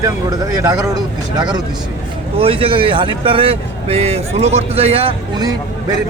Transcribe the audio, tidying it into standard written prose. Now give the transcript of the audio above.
রোডে, ঢাকা রোডের উদ্দেশ্যে, ঢাকার উদ্দেশ্যে। তো ওই জায়গায় হানিফটারে স্লো করতে যাইয়া উনি।